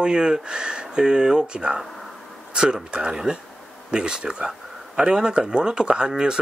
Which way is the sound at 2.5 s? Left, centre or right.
Right.